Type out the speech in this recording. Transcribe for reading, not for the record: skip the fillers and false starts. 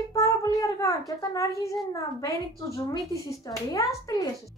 Πάρα πολύ αργά και όταν άρχιζε να μπαίνει το ζουμί της ιστορίας, τελείωσε.